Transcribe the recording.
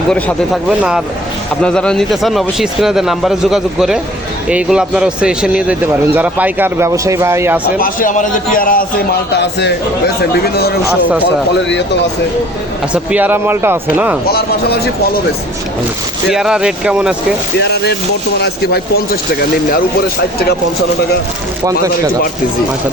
করে সাথে থাকবেন। আর আপনারা যারা নিতে চান অবশ্যই স্ক্রিনে নাম্বারে যোগাযোগ করে এইগুলো আপনারা হচ্ছে এসে নিয়ে যেতে পারবেন। যারা পাইকার ব্যবসায়ী ভাই আছেন। পাশে আমার এই যে পেয়ারা আছে, মালটা আছে, বুঝেছেন, বিভিন্ন ধরনের ফলের ইয়েতেও আছে। আচ্ছা, পেয়ারা মালটা আছে না? কলার পাশাপাশি ফলও বেশি। পেয়ারা রেট কেমন আজকে? পেয়ারা রেট বর্তমান আজকে ভাই 50 টাকা নিম্নে, আর উপরে 60 টাকা, 55 টাকা। বাজার একটু 50 টাকা বাড়তেছি। আচ্ছা।